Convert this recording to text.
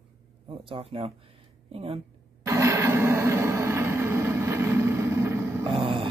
Oh, it's off now. Hang on. Oh.